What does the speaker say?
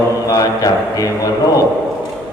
ลงมาจากเทวโลก